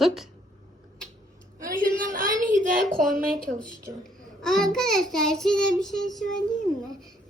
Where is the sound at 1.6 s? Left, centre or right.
Right.